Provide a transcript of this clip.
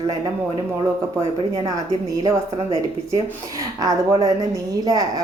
എന്റെ മോനും മോളും ഒക്കെ പോയപ്പോൾ ഞാൻ ആദ്യം നീല വസ്ത്രം ധരിപ്പിച്ച്, അതുപോലെ തന്നെ നീല